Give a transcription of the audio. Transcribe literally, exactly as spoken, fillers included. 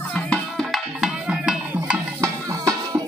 (no speech)